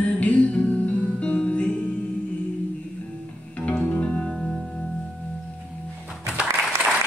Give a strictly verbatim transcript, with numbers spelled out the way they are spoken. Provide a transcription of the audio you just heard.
Do this.